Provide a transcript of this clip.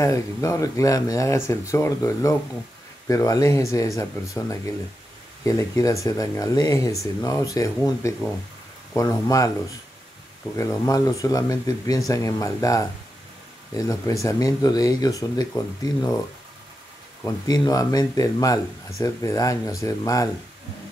No reclame, hágase el sordo, el loco, pero aléjese de esa persona que le quiere hacer daño. Aléjese, no se junte con los malos, porque los malos solamente piensan en maldad. Los pensamientos de ellos son de continuamente el mal, hacerte daño, hacer mal.